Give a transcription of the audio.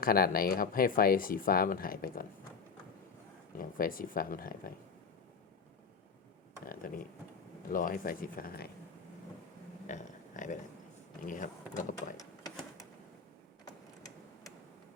ขนาดไหนครับ ให้ไฟสีฟ้ามันหายไปก่อน อย่างไฟสีฟ้ามันหายไป ตัวนี้ รอให้ไฟสีฟ้าหาย หายไปแล้วอย่างนี้ครับ แล้วก็ปล่อย